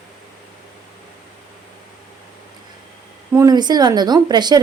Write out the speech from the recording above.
3 whistle வந்ததும் pressure